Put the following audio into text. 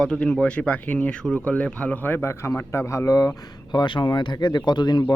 কতদিন বয়সী পাখি নিয়ে শুরু করলে ভালো হয় বা খামারটা ভালো হওয়ার সময় থাকে যে কতদিন।